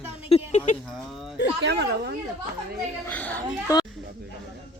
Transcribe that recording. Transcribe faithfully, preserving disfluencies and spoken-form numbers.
Camera বন্ধ।